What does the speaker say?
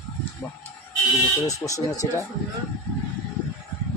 বাহ, ভেতরে পোর্শন আছে এটা। সুন্দর।